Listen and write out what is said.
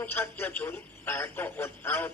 ชักจะฉุนแต่ก็อดเอา